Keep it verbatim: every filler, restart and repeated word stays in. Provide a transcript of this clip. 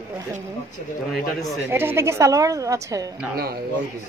যেমন এটার সেম। এটার সাথে কি সালোয়ার আছে? না। না, ওয়ান পিস।